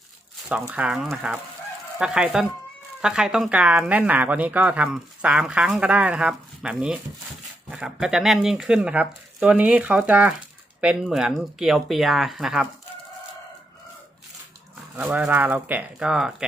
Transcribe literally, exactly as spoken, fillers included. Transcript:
สองครั้งนะครับ ถ้าใครต้องถ้าใครต้องการแน่นหนากว่านี้ก็ทำสามครั้งก็ได้นะครับ แบบนี้ นะครับ ก็จะแน่นยิ่งขึ้นนะครับ ตัวนี้เขาจะเป็นเหมือนเกลียวเปียนะครับ แล้วเวลาเราแกะก็แกะ